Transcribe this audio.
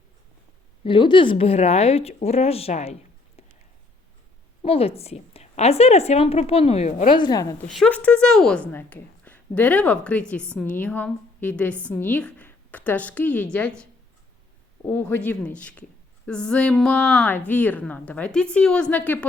Люди збирають урожай. Молодці. А зараз я вам пропоную розглянути, що ж це за ознаки. Дерева вкриті снігом, йде сніг, пташки їдять у годівнички. Зима, вірно. Давайте ці ознаки.